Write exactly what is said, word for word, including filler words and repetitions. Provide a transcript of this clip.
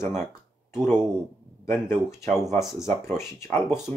Na którą będę chciał Was zaprosić, albo w sumie